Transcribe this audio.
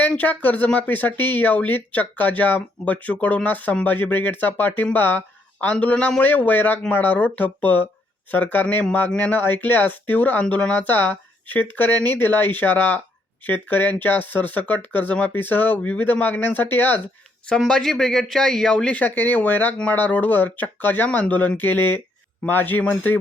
शेतकऱ्यांच्या कर्जमाफीसाठी यावलीत चक्काजाम, बच्चू कडूंना संभाजी ब्रिगेडचा पाठिंबा. आंदोलनामुळे वैराग माढा रोड ठप्प. सरकारने मागण्या न ऐकल्यास तीव्र आंदोलनाचा शेतकऱ्यांनी दिला इशारा. शेतकऱ्यांच्या सरसकट कर्जमाफीसह विविध मागण्यांसाठी आज संभाजी ब्रिगेडच्या यावली शाखेने वैराग माढा रोडवर चक्काजाम आंदोलन केले. माजी मंत्री.